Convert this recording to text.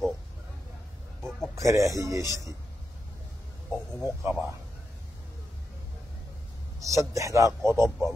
Oo u karaahiyeystay oo ugu qabaa saddexdaa qodobba.